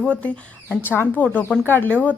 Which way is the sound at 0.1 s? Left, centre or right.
Left.